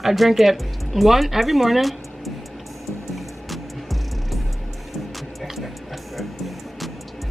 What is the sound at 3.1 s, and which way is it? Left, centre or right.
Music, centre.